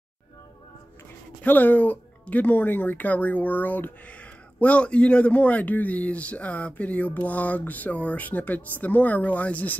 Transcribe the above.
Hello, good morning, Recovery World. Well, you know, the more I do these video blogs or snippets, the more I realize this